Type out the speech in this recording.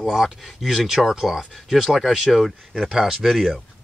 Lock using char cloth, just like I showed in a past video.